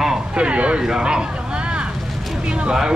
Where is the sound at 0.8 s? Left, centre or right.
Centre.